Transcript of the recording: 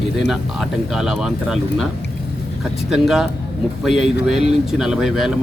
ఏదైనా ఆటంకాలు అవాంతరాలు ఉన్నా ఖచ్చితంగా 35,000 నుంచి 40,000.